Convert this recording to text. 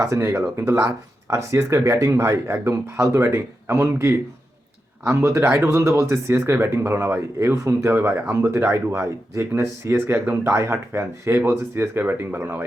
কাছে নিয়ে গেল। কিন্তু আর সিএসকে ব্যাটিং ভাই একদম ফালতু ব্যাটিং। এমনকি আম্বতি রাইডু পর্যন্ত বলছে সিএসকে ব্যাটিং ভালো না ভাই, এও শুনতে হবে ভাই। আম্বতি রাইডু ভাই, যে কিনা সিএসকে একদম die hard fan, সে বলছে সিএসকে ব্যাটিং ভালো না ভাই।